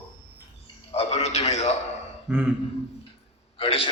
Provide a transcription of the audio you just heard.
అభివృద్ధి మీద గడిచిన.